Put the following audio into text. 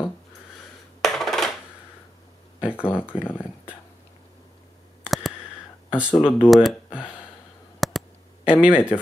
Eccola qui la lente. Ha solo due e mi mette a